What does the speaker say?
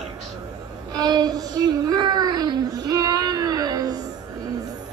And she's very generous.